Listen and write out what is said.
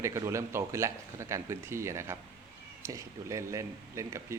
เด็กก็ดูเริ่มโตขึ้นแล้วเขาต้องการพื้นที่นะครับ ดูเล่นเล่นเล่นกับพี่